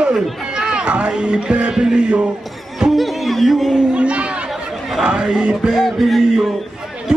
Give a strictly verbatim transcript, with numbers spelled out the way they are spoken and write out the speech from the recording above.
I baby to you. I baby.